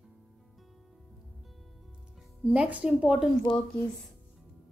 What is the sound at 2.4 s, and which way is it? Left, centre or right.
Speech, right.